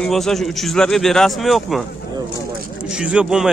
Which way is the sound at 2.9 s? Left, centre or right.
Centre.